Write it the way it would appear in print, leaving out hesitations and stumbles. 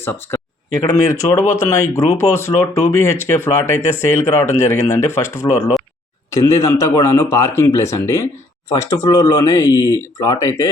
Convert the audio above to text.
Subscribe. ఇక్కడ మీరు చూడబోతున్న ఈ గ్రూప్ హౌస్లో 2 BHK flat అయితే సేల్కి రావడం జరిగిందండి. ఫస్ట్ ఫ్లోర్లో కింద ఇదంతా కూడాను పార్కింగ్ ప్లేస్ అండి. ఫస్ట్ ఫ్లోర్లోనే ఈ ఫ్లాట్ అయితే.